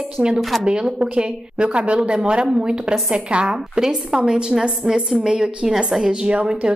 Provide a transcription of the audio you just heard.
Sequinha do cabelo, porque meu cabelo demora muito para secar, principalmente nesse meio aqui, nessa região, então eu